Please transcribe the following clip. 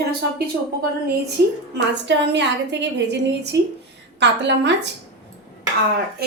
এখানে সব কিছু উপকরণ নিয়েছি। মাছটা আমি আগে থেকে ভেজে নিয়েছি, কাতলা মাছ। আর।